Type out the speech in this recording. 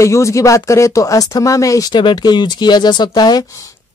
Use की बात करें तो अस्थमा में इस टेबलेट के यूज किया जा सकता है।